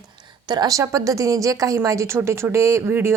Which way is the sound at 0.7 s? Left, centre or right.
Right.